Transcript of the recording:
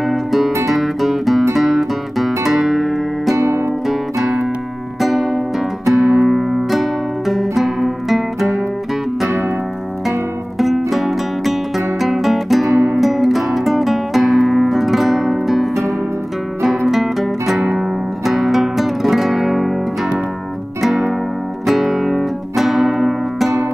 (no speech)